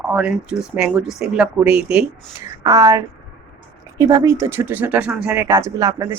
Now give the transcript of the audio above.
Orange juice, mango juice এগুলো করেই দেই। আর এভাবেই তো ছোট ছোট সংসারের কাজগুলো আপনাদের।